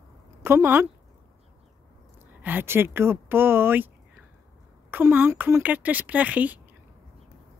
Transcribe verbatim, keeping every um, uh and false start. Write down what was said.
Come on. That's a good boy. Come on, come and get this brekkie.